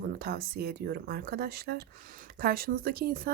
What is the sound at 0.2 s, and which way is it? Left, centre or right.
Speech, right.